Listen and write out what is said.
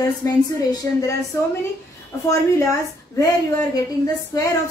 Mensuration, there are so many formulas where you are getting the square of